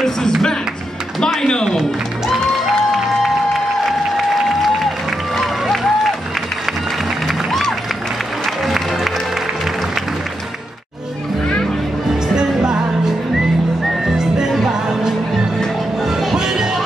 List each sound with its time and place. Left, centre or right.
0.0 s music: centre
1.4 s a sound: left
5.4 s music: centre
7.2 s music: centre
8.5 s music: centre
12.4 s music: right
14.1 s music: right; by 16.3 s centre
16.3 s music: centre